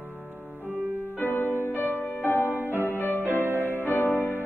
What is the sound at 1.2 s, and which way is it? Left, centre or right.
Music, left.